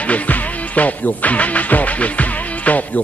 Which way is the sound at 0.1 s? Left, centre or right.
Left.